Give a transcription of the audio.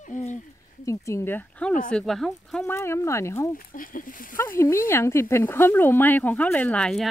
จริงๆ เด้อ เฮารู้สึกว่าเฮามายามน้อยนี่ เฮาสิมีหยังที่เป็นความรู้ใหม่ของเฮาหลายๆ อย่